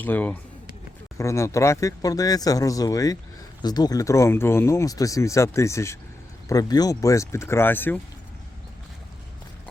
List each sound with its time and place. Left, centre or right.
0.0 s speech: centre